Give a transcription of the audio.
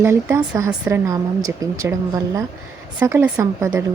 లలితా సహస్రనామం జపించడం వల్ల సకల సంపదలు.